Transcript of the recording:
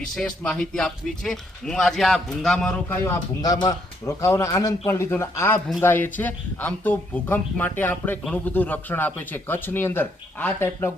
વિશેષ માહિતી આપવી છે. હું આજે આ ભૂંગામાં રોકાયો, આ ભૂંગામાં રોકાવાનો આનંદ પણ લીધો ને આ ભૂંગા એ છે, આમ તો ભૂકંપ માટે આપણે ઘણું બધું રક્ષણ આપે છે. કચ્છની અંદર આ ટાઈપના.